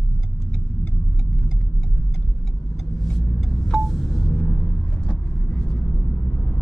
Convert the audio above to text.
(no speech)